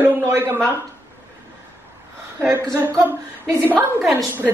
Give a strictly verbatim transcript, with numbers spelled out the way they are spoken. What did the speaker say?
Neu gemacht. Er hat gesagt, komm, nee, Sie brauchen keine Spritze.